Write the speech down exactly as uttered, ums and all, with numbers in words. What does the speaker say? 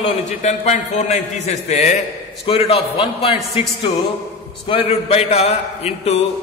లో నుంచి ten point four nine తీసేస్తే square root of one point six two square root బయట into.